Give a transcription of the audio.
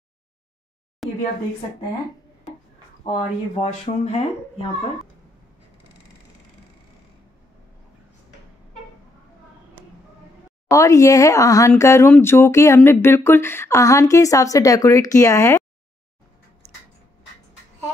ये भी आप देख सकते हैं। और ये वॉशरूम है यहाँ पर। और यह है आहान का रूम, जो कि हमने बिल्कुल आहान के हिसाब से डेकोरेट किया है।